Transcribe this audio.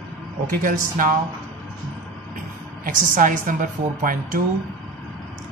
Okay girls, now exercise number 4.2.